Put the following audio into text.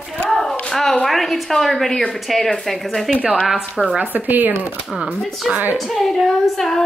Oh, why don't you tell everybody your potato thing? Because I think they'll ask for a recipe and it's just potatoes.